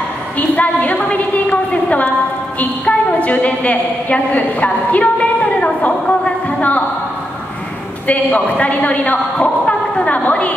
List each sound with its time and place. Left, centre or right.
0.4 s a woman's voice: left
8.1 s speech: left